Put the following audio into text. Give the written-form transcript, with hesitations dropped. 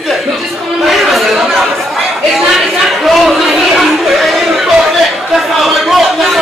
But just calm down, yo. It's not. That's how I grew up.